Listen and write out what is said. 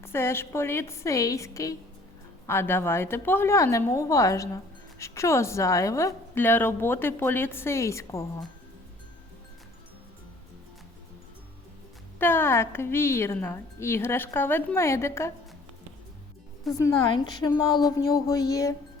Це ж поліцейський. А давайте поглянемо уважно, що зайве для роботи поліцейського. Так, вірно, іграшка ведмедика. Знань чимало в нього є,